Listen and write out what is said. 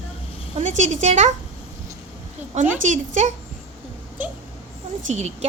ഒന്ന് ചിരിച്ചേടാ, ഒന്ന് ചിരിച്ചേ, ഒന്ന് ചിരിക്ക.